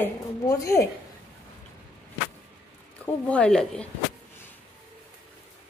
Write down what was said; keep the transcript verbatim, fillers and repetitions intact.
বোঝে, খুব ভয় লাগে।